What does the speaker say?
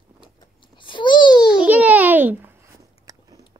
Sweet. Yay!